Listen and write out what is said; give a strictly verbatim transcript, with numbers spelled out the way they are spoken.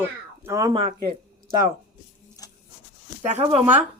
আমার মাকে দাও, দেখাবো মা।